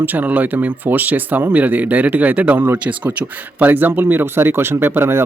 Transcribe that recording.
ఛానల్లో అయితే మేము పోస్ట్ చేస్తాము. మీరు అది డైరెక్ట్గా అయితే డౌన్లోడ్ చేసుకోవచ్చు. ఫర్ ఎగ్జాంపుల్, మీరు ఒకసారి క్వశ్చన్ పేపర్ అనేది